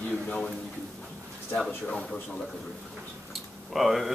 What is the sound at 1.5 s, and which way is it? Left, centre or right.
Speech, centre.